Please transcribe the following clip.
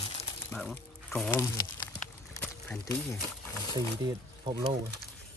បើកមកក្រមផែនទី ទីទៀតភពលោក។